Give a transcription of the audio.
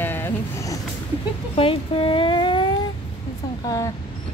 Piper! Nasaan ka?